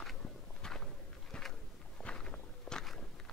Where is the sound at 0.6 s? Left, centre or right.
Centre.